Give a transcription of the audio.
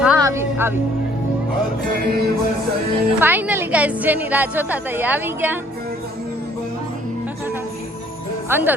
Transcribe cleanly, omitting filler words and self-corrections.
હા, આવી આવી. ફાઇનલી ગાઈઝ, જેની રાહ જોતા હતા એ આવી ગયા અંદર.